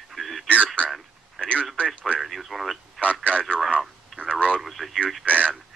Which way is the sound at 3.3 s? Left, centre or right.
Left.